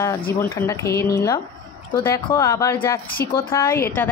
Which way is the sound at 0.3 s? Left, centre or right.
Centre.